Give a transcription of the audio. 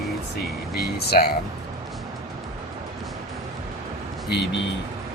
4 B 3 E B.